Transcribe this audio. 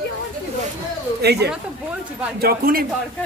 এই যে যখনই।